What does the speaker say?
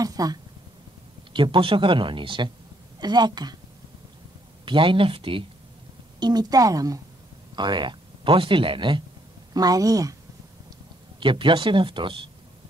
Μάρθα. Και πόσο χρονών είσαι; 10. Ποια είναι αυτή; Η μητέρα μου. Ωραία. Πώς τη λένε; Μαρία. Και ποιος είναι αυτός;